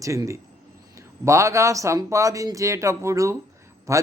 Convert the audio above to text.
బాగా సంపాదించేటప్పుడు.